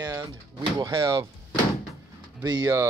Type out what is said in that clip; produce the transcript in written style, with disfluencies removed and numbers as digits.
And we will have the